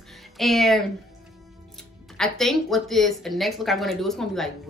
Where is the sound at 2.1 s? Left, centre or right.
Centre.